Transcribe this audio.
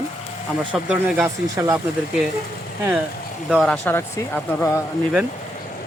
আমরা সব ধরনের গাছ ইনশাল্লাহ আপনাদেরকে হ্যাঁ দেওয়ার আশা রাখছি, আপনারা নেবেন।